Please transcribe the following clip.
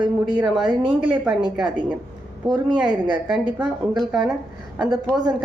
முடிகிற மாதிரி நீங்களே பண்ணிக்காதீங்க. பொறுமையாக இருங்க. கண்டிப்பாக உங்களுக்கான அந்த பர்சன்.